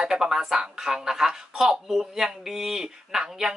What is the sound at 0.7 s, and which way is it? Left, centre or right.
Speech, centre.